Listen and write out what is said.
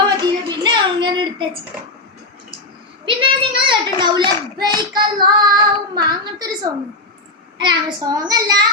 പറ്റിയില്ല. പിന്നെ അങ്ങനെ എടുത്തുവെച്ചു. പിന്നെ നിങ്ങൾ കേട്ടിട്ടുണ്ടാവും ലബ്ബൈക അല്ലാഹുമ്മ അങ്ങനത്തെ ഒരു സോങ്. അല്ല, അങ്ങനെ സോങ് അല്ല.